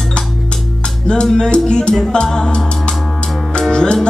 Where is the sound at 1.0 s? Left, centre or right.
Left.